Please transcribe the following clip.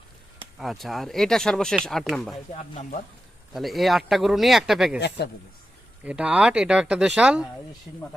আচ্ছা, আর এটা সর্বশেষ 8 নাম্বার। এটা 8 নাম্বার। তাহলে এই 8টা গরু নিয়ে একটা প্যাকেজ। একটা প্যাকেজ। এটা 8, এটাও একটা দেশাল। হ্যাঁ, এই যে শিং মাথা।